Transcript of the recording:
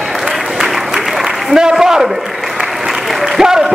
Snap out of it. Gotta